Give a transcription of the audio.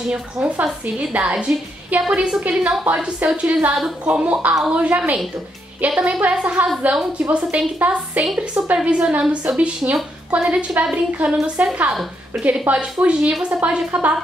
Com facilidade, e é por isso que ele não pode ser utilizado como alojamento. E é também por essa razão que você tem que estar sempre supervisionando o seu bichinho quando ele estiver brincando no cercado, porque ele pode fugir e você pode acabar